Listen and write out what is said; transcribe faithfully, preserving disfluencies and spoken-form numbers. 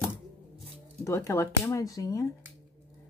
Dou aquela queimadinha.